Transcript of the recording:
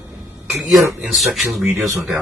Clear instructions videos ఉంటాయి.